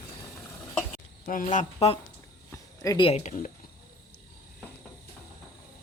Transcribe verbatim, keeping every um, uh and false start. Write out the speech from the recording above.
അപ്പോൾ നമ്മളപ്പം റെഡി ആയിട്ടുണ്ട്.